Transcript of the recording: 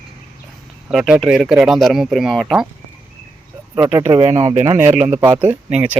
Rotator இருக்கிற இடம் தருமபுரி மாவட்டம். ரொட்டேட்டர் வேணும் அப்படின்னா நேரில் வந்து பார்த்து நீங்கள் செக்.